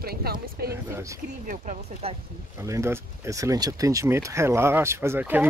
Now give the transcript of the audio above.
Então é uma experiência incrível pra você estar aqui. Além do excelente atendimento, relaxa, faz aquele